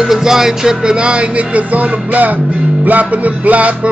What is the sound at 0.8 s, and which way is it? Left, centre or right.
Music, right.